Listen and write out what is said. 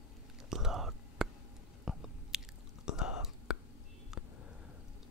Look. Look.